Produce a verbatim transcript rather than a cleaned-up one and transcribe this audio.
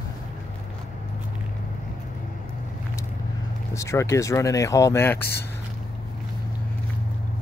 This truck is running a Haulmax.